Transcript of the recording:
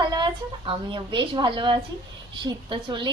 ভালো আছেন, আমিও বেশ ভালো আছি। শীত তো চলে।